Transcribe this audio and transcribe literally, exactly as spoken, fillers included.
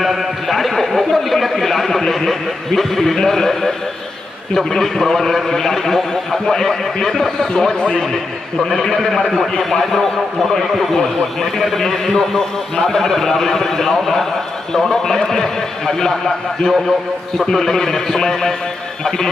खिलाड़ी को ओपन लेकर खिलाड़ी को चाहिए मिडफील्डर जो मिडिल फॉरवर्ड खिलाड़ी को अथवा एक बेहतर सोच से तो नेलकते मारे को ये पांच रो कोनो एक गोल नेलकते मैच तो ना तक बराबर पर चलाओ ना दोनों मैच में अगला जो सुट्टू लगे नेक्स्ट समय।